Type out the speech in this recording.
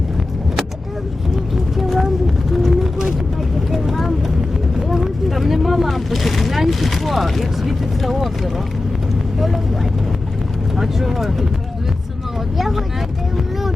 А там світиться лампочки, я не хочу бачити лампочки. Я хочу. Там нема лампочок, глянь тут, як світиться озеро. Я не хочу. А чого? Ти хочеш дивитися на озеро? Я хочу темну.